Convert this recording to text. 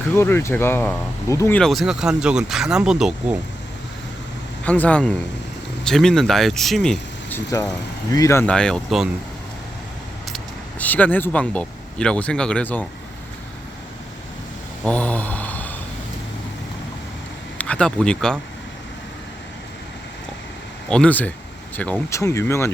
그거를 제가 노동이라고 생각한 적은 단 한 번도 없고 항상 재밌는 나의 취미, 진짜 유일한 나의 어떤 시간 해소 방법이라고 생각을 해서 하다 보니까 어느새 제가 엄청 유명한.